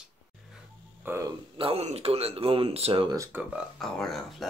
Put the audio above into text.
That one's going at the moment, so it's got about an hour and a half left.